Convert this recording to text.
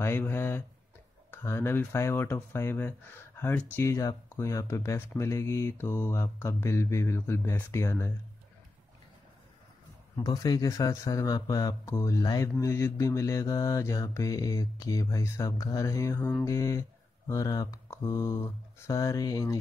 5 है, खाना भी 5 आउट ऑफ 5 है। हर चीज़ आपको यहाँ पे बेस्ट मिलेगी, तो आपका बिल भी बिल्कुल बेस्ट ही आना है। बफे के साथ साथ वहाँ पर आपको लाइव म्यूज़िक भी मिलेगा, जहाँ पे एक ये भाई साहब गा रहे होंगे और आपको सारे इंग्लिश।